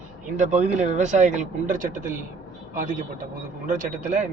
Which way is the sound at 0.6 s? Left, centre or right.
Right.